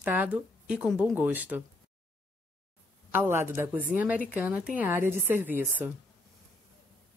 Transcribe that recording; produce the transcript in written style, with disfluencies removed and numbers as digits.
Estado e com bom gosto. Ao lado da cozinha americana tem a área de serviço.